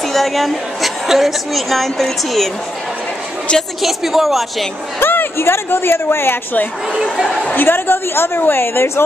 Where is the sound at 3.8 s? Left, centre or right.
Centre.